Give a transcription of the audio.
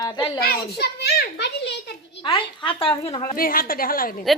ডাইলা। I হাতা হিন হালা বে হাতা দে হালা।